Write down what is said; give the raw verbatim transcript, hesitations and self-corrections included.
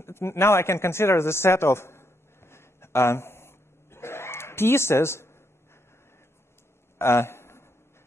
Now I can consider the set of um, pieces uh,